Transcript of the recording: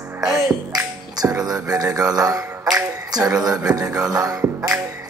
Hey. Tell the little bit to go low. Tell the little bit to go low.